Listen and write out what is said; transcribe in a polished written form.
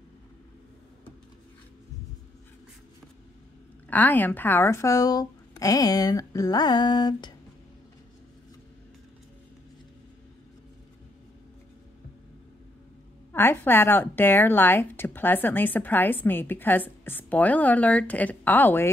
I am powerful and loved. I flat out dare life to pleasantly surprise me because, spoiler alert, it always